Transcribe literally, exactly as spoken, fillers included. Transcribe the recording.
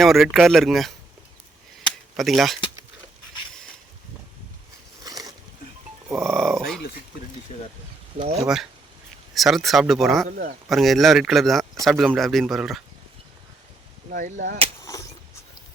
ஒரு ரெட் கலரில் இருக்குங்க, பார்த்தீங்களா? வாவ். சைடில் சுற்றி ரெட் டிஷ்ஷாக. இங்க பாரு, சரத் சாப்பிட்டு போகிறான் பாருங்க. எல்லாம் ரெட் கலர் தான். சாப்பிட்டு காமிடா அப்படின்னு பாருடா. நான் இல்லை.